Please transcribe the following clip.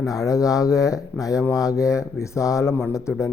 அழகாக நயமாக விசால மனத்துடன்.